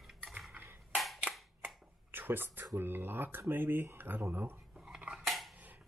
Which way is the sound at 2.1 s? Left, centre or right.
Right.